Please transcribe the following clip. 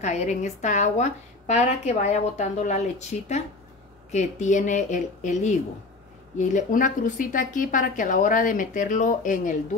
Caer en esta agua para que vaya botando la lechita que tiene el higo. Y una crucita aquí para que a la hora de meterlo en el